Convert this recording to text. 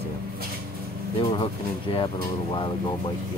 They were hooking and jabbing a little while ago, Mikey.